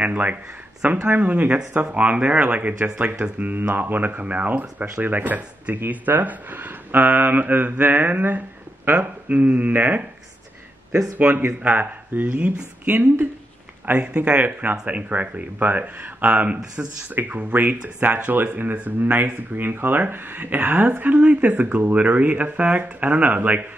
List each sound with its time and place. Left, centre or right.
0.0 s speech: right
11.1 s speech: right
14.4 s speech: right
17.1 s speech: right